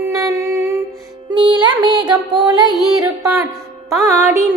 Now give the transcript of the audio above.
நீலமேகம் போல இருப்பான் பாடி.